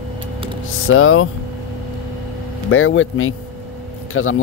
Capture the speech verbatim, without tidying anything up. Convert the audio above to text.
So bear with me, 'cause I'm